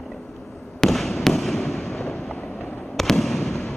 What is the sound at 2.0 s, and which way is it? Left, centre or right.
Fireworks, centre.